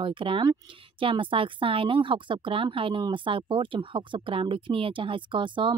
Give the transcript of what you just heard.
ក្រាម ចាម្សៅខ្សាយហ្នឹង60ក្រាម ហើយនិងម្សៅពោត60ក្រាមដូចគ្នាចា ហើយស្ករស។